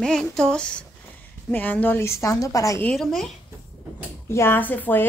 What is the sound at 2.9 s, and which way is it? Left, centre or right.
Speech, centre.